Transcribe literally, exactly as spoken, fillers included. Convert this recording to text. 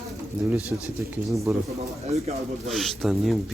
Дивлюсь, оці такі вибори штанів.